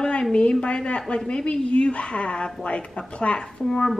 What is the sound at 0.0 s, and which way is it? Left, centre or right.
A woman's voice, centre.